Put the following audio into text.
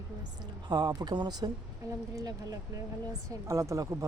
হ্যাঁ আপু কেমন আছেন? আলহামদুলিল্লাহ ভালো, আপনারা ভালো আছেন? আল্লাহ তাআলা খুব।